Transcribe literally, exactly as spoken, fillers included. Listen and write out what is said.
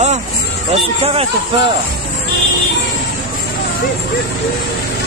بس كرع تفاح.